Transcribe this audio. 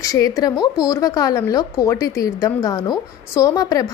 క్షేత్రము పూర్వకాలంలో కోటి తీర్థం గాను సోమప్రభ.